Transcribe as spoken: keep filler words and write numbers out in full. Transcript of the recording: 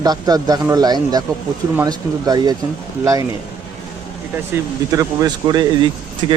Doctor দেখানোর line. দেখো, প্রচুর মানুষ কিন্তু দাঁড়িয়ে আছেন লাইনে। এটা সেই ভিতরে প্রবেশ করে এদিক থেকে।